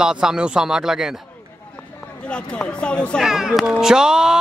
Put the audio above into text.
सामने उसामा, अगला गेंद। शॉट।